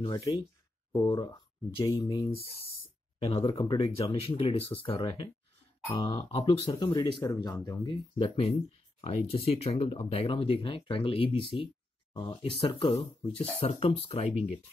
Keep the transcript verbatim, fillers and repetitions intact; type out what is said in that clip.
Trigonometry for J E E Mains and other competitive examination के लिए discuss कर रहे हैं। आ, आप लोग सरकम रेडियस के बारे में जानते होंगे। That mean I जैसे ट्रायंगल आप डायग्राम में देख रहे हैं, triangle A B C, a circle which is circumscribing it.